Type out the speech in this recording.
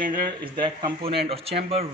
Cylinder is that component or chamber